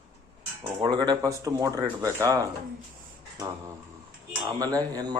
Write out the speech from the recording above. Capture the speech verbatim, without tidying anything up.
ಒಳಗಡೆ first motor ಇಡಬೇಕಾ? ಹಾಂ ಹಾಂ ಹಾಂ ಆಮೇಲೆ ಏನು?